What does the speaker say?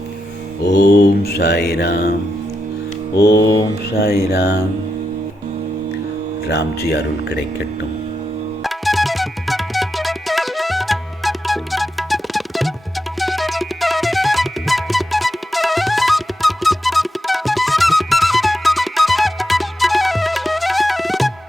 ஓம் சாய்ராம், ஓம் சாய்ராம். ராம்ஜி அருள் கிடைக்கட்டும்.